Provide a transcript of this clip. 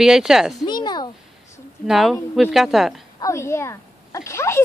VHS. Nemo. No, we've got that. Oh, yeah. A cat.